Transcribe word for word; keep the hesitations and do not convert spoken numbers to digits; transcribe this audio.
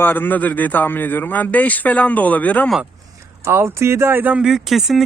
Civarındadır diye tahmin ediyorum. Yani beş falan da olabilir ama altı yedi aydan büyük kesinlikle.